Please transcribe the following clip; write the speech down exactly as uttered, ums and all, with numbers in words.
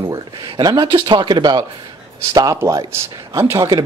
And I'm not just talking about stoplights. I'm talking